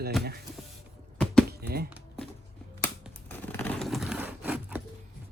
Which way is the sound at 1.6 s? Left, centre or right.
Right.